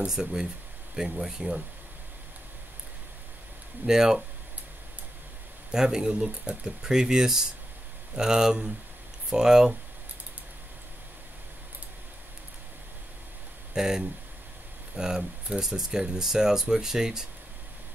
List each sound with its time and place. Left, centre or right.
0.0 s speech: centre
3.8 s speech: centre
5.7 s speech: centre
13.7 s speech: centre